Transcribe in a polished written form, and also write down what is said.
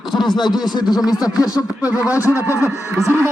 Który znajduje się dużo miejsca. Pierwszą próbę wywalczył na pewno zrywa.